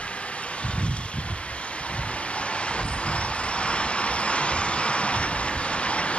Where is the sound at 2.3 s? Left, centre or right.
Left.